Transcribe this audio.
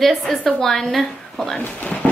This is the one, hold on.